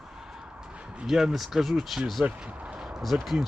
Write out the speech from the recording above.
Я не скажу, чи закінчиться.